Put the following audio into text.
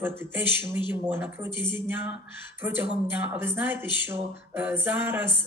Те, що ми їмо на протязі дня, протягом дня. А ви знаєте, що зараз